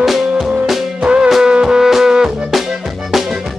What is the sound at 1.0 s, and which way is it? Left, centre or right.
Music, right.